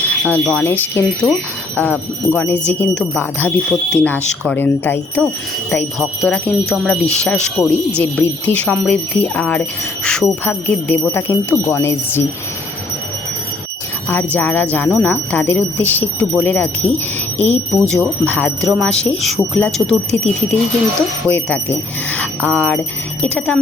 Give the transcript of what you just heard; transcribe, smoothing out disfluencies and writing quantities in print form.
গণেশজি কিন্তু বাধা বিপত্তি নাশ করেন, তাই তো? তাই ভক্তরা কিন্তু আমরা বিশ্বাস করি যে বৃদ্ধি সমৃদ্ধি আর সৌভাগ্যের দেবতা কিন্তু গণেশজি। আর যারা জানো না তাদের উদ্দেশ্যে একটু বলে রাখি, এই পুজো ভাদ্র মাসে শুক্লা চতুর্থী তিথিতেই কিন্তু হয়ে থাকে। আর এটা তো।